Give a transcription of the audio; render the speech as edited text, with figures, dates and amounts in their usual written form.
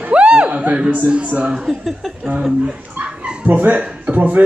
What our favourite synths are. Prophet.